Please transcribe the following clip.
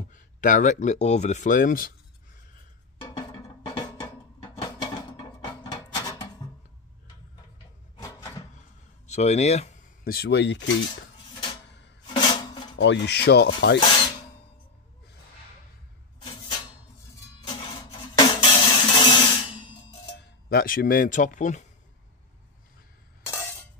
directly over the flames. So in here, this is where you keep all your shorter pipes. That's your main top one.